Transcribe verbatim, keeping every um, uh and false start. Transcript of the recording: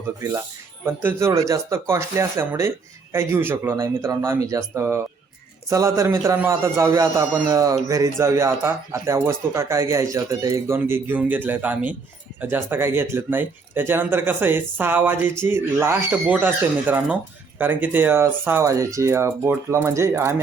होतो तिला, पण ते थोडं जास्त कॉस्टली असल्यामुळे काही घेऊ शकलो नाही मित्रांनो आम्ही जास्त. चला तर मित्रांनो, आता जाऊया, आता आपण अ, घरीच जाऊया आता. आता वस्तू का काय घ्यायच्या होत्या त्या एक दोन घे घेऊन घेतल्या आहेत आम्ही, जास्त काही घेतलेत नाही. त्याच्यानंतर कसं आहे, सहा वाजेची लास्ट बोट असते मित्रांनो, कारण की ते अ, सहा वाजेची अ, बोटला म्हणजे आम्ही.